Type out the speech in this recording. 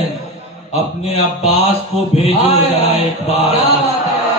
अपने अब्बास को भेजो जरा एक बार।